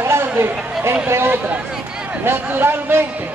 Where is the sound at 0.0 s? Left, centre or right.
Right.